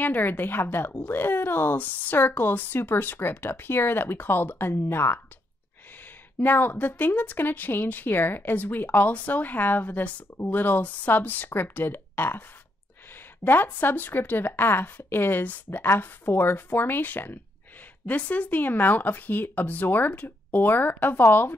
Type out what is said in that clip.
Standard, they have that little circle superscript up here that we called a naught. Now, the thing that's going to change here is we also have this little subscripted F. That subscriptive F is the F for formation. This is the amount of heat absorbed or evolved.